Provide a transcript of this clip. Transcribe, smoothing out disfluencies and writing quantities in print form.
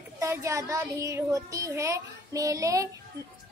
ज़्यादा भीड़ होती है। मेले।